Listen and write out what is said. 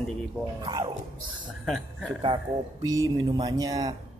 Harus. Suka kopi, minumannya.